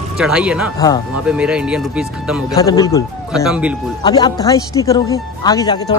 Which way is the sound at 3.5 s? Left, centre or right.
Centre.